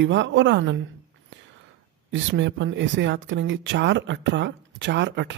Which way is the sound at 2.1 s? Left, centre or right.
Right.